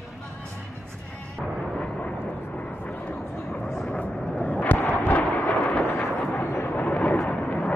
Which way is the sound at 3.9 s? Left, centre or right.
Centre.